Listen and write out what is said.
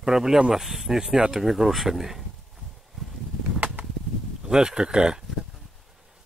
Проблема с неснятыми грушами. Знаешь, какая?